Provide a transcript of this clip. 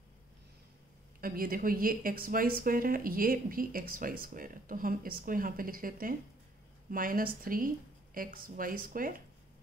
अब ये देखो, ये x Y square है, ये भी x Y square है, तो हम इसको यहाँ पे लिख लेते हैं -3xy square।